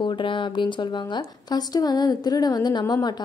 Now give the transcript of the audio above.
போடுறேன் அப்படின்னு சொல்லுவாங்க. ஃபர்ஸ்ட் வந்து அந்த திருடன் வந்து நம்ப மாட்டான்.